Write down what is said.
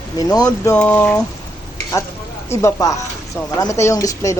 Menudo, at iba pa. So marami tayong display.